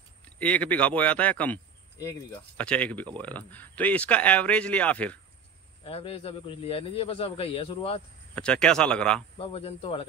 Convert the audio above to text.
एक बीघा बोया था या कम? एक बीघा। अच्छा, एक बीघा बोया था। तो इसका एवरेज लिया फिर? एवरेज अभी कुछ लिया नहीं जी, बस अब का ही है शुरुआत। अच्छा, कैसा लग रहा? बस वजन तो हल्का।